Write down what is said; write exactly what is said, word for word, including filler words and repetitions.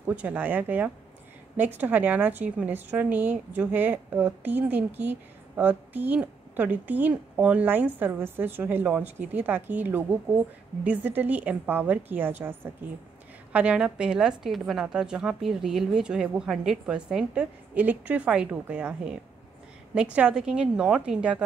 को चलाया गया। Next, Haryana chief minister ने जो है तीन दिन की तीन थोड़ी तीन ऑनलाइन सर्विसेज जो है लॉन्च की थी ताकि लोगों को डिजिटली एम्पावर किया जा सके। हरियाणा पहला स्टेट बना था जहां पे रेलवे जो है वो hundred percent electrified हो गया है। नेक्स्ट याद रखेंगे, नॉर्थ इंडिया का।